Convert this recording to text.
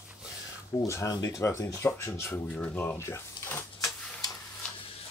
Always handy to have the instructions for your enlarger.